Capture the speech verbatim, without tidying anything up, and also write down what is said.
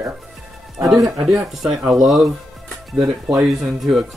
I do. I do have to say, I love that it plays into a